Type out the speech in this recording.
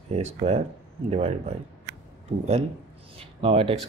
A square divided by 2L. Now at x.